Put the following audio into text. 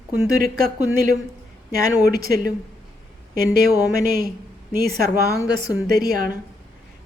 കുന്തുരുക്കക്കുന്നിലും ഞാൻ ഓടിച്ചെല്ലും. എന്റെ ഓമനെ, നീ സർവാംഗ സുന്ദരിയാണ്.